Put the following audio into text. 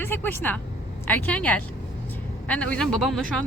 Tek başına. Erken gel. Ben de o yüzden babamla şu an